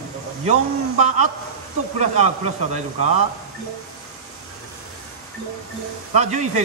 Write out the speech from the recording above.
4番、あっとクラッシャー大丈夫か。さあ順位整理。